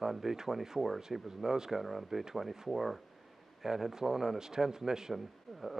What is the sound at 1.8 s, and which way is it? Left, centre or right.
Speech, centre.